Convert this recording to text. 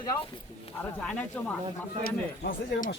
আরে যায় নাই তো মা।